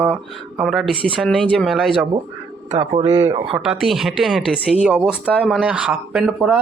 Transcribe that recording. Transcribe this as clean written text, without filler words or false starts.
আমরা ডিসিশান নেই যে মেলায় যাব। তারপরে হঠাৎই হেঁটে হেঁটে সেই অবস্থায়, মানে হাফ প্যান্ট পরা।